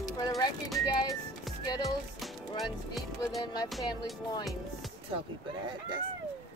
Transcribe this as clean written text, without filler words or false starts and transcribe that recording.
For the record, you guys, Skittles runs deep within my family's loins. Tell people that. That's.